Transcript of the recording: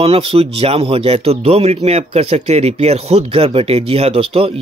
On off switch जाम हो जाए तो 2 मिनट में आप कर सकते हैं रिपेयर खुद घर बैठे। जी हाँ दोस्तों,